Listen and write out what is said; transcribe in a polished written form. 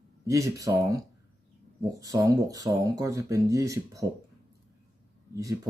22 บวก2บวก2ก็จะเป็น 26 26